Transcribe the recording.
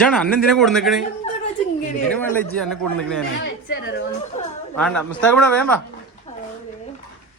അന്നെ എന്തിനാ കൊടു നിക്കണേ? എന്തിനാ വേണ്ട ഇജ്ജ് അന്നെ കൊണ്ടു നിക്കണേ? ഞാൻ വേണ്ട മുസ്താഖ് ഇവിടെ വേണ്ട.